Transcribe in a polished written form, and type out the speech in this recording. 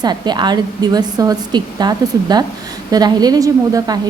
7 ते 8 दिवस सहज टिकतात सुद्धा. तर राहिलेले जे मोदक आहेत.